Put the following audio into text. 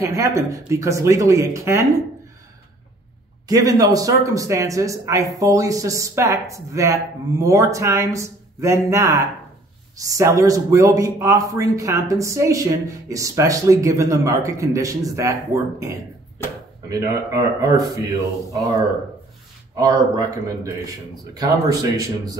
Can't happen, because legally it can. Given those circumstances, I fully suspect that more times than not, sellers will be offering compensation, especially given the market conditions that we're in. Yeah, I mean, our feel, our recommendations, the conversations.